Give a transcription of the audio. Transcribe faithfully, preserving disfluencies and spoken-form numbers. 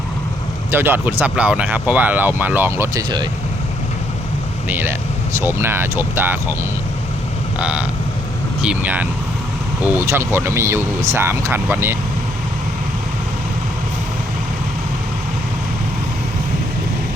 เจ้ายอดขุนทรัพย์เรานะครับ เพราะว่าเรามาลองรถเฉยๆ นี่แหละโฉมหน้าโฉมตาของ อา ทีมงาน อู่ช่างผลมีอยู่ สาม คันวันนี้